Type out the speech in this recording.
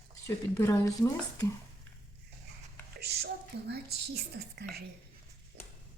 Все підбираю з миски. Щоб була чисто, скажи.